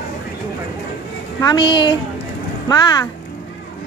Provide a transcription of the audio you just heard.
Mami! Ma!